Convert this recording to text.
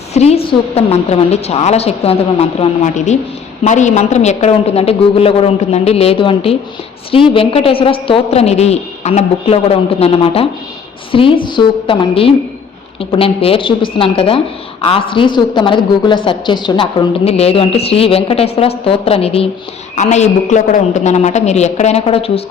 శ్రీ సూక్తం మంత్రం అండి. చాలా శక్తివంతమైన మంత్రం అన్నమాట ఇది. మరి ఈ మంత్రం ఎక్కడ ఉంటుందంటే గూగుల్లో కూడా ఉంటుందండి. లేదు అంటే శ్రీ వెంకటేశ్వర స్తోత్ర నిధి అన్న బుక్లో కూడా ఉంటుందన్నమాట. శ్రీ సూక్తం అండి. ఇప్పుడు నేను పేరు చూపిస్తున్నాను కదా, ఆ శ్రీ సూక్తం అనేది గూగుల్లో సెర్చ్ చేసి చూడండి, అక్కడ ఉంటుంది. లేదు అంటే శ్రీ వెంకటేశ్వర స్తోత్ర నిధి అన్న ఈ బుక్లో కూడా ఉంటుందన్నమాట. మీరు ఎక్కడైనా కూడా చూసుకో.